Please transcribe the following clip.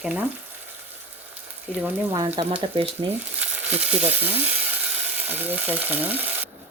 ఓకేనా? ఇదిగోండి, మనం టమాటా పేస్ట్ని మిక్సీ పట్టిన అది వేసేస్తాను.